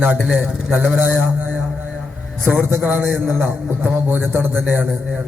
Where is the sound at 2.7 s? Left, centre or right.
Right.